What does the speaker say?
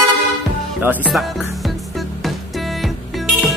Tapos stock.